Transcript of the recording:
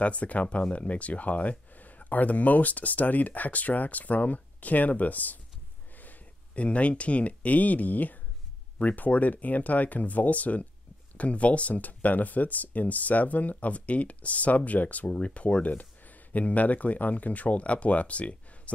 That's the compound that makes you high, are the most studied extracts from cannabis. In 1980, reported anticonvulsant benefits in 7 of 8 subjects were reported in medically uncontrolled epilepsy. So